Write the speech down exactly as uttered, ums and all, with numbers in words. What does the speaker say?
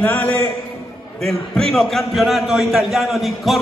Finale del primo campionato italiano di